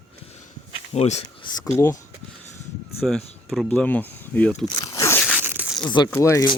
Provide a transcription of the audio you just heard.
Ось скло. Це проблема. Я тут заклеїв.